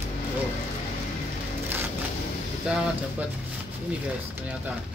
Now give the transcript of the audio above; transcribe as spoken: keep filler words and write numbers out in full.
Oh, kita dapat ini guys ternyata.